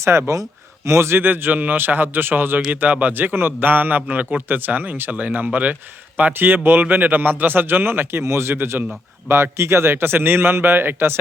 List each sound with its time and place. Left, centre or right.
0.0 s a man's voice: right